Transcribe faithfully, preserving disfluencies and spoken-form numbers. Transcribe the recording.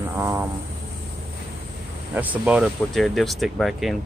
Um, that's about it. Put your dipstick back in.